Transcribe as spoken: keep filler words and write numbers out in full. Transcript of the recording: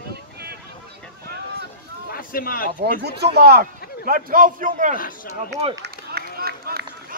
Klasse, Marc. Jawohl, gut so, Marc. Bleib drauf, Junge. Jawohl.